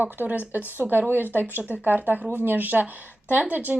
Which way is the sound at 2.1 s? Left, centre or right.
Right.